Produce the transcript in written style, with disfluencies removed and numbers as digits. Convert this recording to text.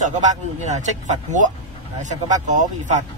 Các bác ví dụ như là check phạt nguội. Đấy, xem các bác có bị phạt.